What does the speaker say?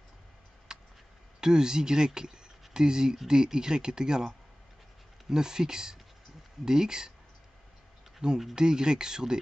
2y dy est égal à 9x dx. Donc dy sur